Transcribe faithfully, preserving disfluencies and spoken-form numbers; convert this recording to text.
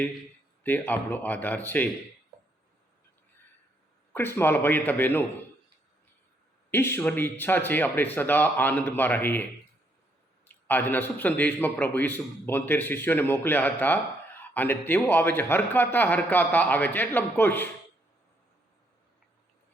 તે આપણો આધાર છે. ખ્રિસ્તમાં ભાઈ તથા બહેનો, ઈશ્વરની ઈચ્છા છે આપણે સદા આનંદમાં રહીએ. આજના શુભ સંદેશમાં પ્રભુ ઈસુ બોતેર શિષ્યોને મોકલ્યા હતા અને તેઓ આવે છે, હરખાતા હરખાતા આવે છે, એટલા ખુશ.